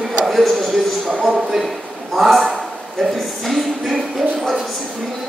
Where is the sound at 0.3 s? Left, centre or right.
Centre.